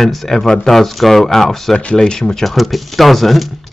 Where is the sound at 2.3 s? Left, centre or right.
Centre.